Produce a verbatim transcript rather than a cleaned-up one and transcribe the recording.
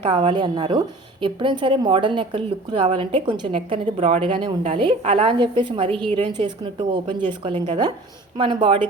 కావాలి అన్నారు. ఎప్పుడైనా సరే model neck look రావాలంటే కొంచెం నెక్ అనేది బ్రాడ్గానే ఉండాలి. అలా అని చెప్పేసి మరీ హీరోయిన్స్ వేసుకున్నట్టు ఓపెన్ చేసుకోలేం కదా. మన బాడీ.